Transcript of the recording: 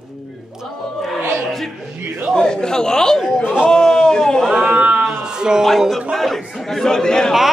Hello? Oh! So.